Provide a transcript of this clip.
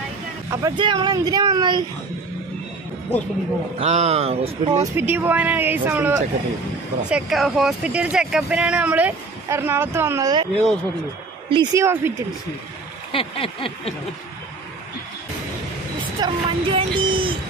അപ്പച്ചേ, നമ്മൾ എന്തിനാ വന്നത്? ഹോസ്പിറ്റലിൽ പോകാനാണ് ഗൈസ്. നമ്മള് ഹോസ്പിറ്റൽ ചെക്കപ്പിനാണ് നമ്മള് എറണാകുളത്ത് വന്നത്. Lisie hospital. Mister Manju aunty.